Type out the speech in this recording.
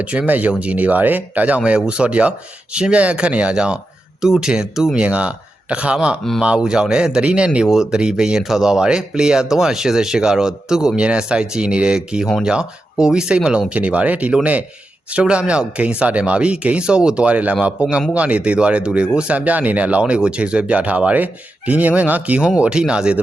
အကြွင်းမဲ့ယုံကြည်နေပါတယ်။ဒါကြောင့်ပဲဝူဆော့တယောက်ရှင်းပြရခက်နေရကြောင်းသူ့ထင်သူ့မြင်ကတခါမှမမာဘူးကြောင့်နဲ့သတိနဲ့နေဖို့သတိပေးရင်းထွက်သွားပါတယ်။ Player 388ကတော့သူ့ကိုအမြဲတမ်းစိုက်ကြည့်နေတဲ့ဂီဟွန်ကြောင့်ပိုပြီးစိတ်မလုံဖြစ်နေပါတယ်။ဒီလိုနဲ့စတုတ္ထမြောက်ဂိမ်းစတင်ပါပြီ။ဂိမ်းဆော့ဖို့သွားတဲ့လမ်းမှာပုန်ကန်မှုကနေသေသွားတဲ့သူတွေကိုစံပြအနေနဲ့အလောင်းတွေကိုချိတ်ဆွဲပြထားပါတယ်။ဒီမြင်ကွင်းကဂီဟွန်ကိုအထိနာစေ။